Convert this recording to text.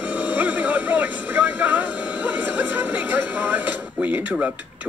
Losing hydraulics. We're going down. What is it? What's happening? Take five. We interrupt to